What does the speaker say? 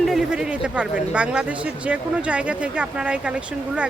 Delivery নিতে পারবেন। বাংলাদেশের যে কোনো জায়গা থেকে আপনারা এই কালেকশনগুলো।